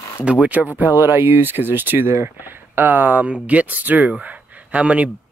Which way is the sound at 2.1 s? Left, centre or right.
Right.